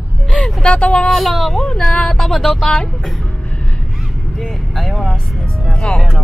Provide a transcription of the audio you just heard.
Natatawa nga lang ako, natama daw tayo. Hindi, ayaw na sinasabi. Oo.